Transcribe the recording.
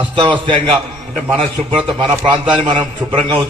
అస్తవ్యస్తంగా అంటే మన శుభ్రత, మన ప్రాంతాన్ని మనం శుభ్రంగా.